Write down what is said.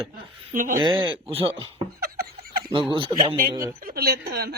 ఏ కూసో, నువ్వు కూసో తమ్ముడు. లేస్తావా?